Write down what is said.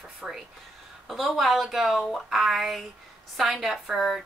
For free. A little while ago, I signed up for